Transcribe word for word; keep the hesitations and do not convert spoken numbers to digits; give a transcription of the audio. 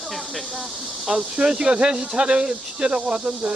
아, 수현 씨가 세 시 촬영 취재라고 하던데.